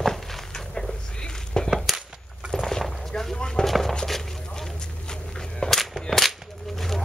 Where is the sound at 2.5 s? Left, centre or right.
Centre.